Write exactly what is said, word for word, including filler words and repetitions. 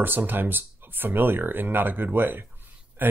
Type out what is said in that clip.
Sometimes familiar in not a good way.